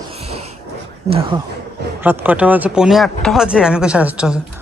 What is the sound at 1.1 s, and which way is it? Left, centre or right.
Speech, right.